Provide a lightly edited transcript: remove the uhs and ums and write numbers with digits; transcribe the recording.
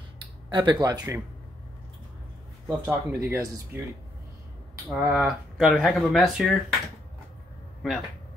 Epic live stream. Love talking with you guys. It's beauty. Got a heck of a mess here. Yeah.